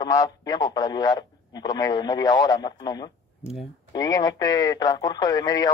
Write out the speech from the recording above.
Tomaba su tiempo para llegar, un promedio de media hora más o menos. Y en este transcurso de media